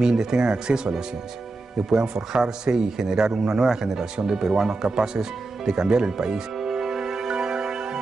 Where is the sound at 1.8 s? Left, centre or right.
Centre.